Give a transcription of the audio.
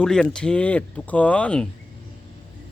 ทุเรียนเทศทุกคน